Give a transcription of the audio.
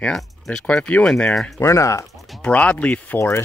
Yeah, there's quite a few in there. We're in a broadleaf forest.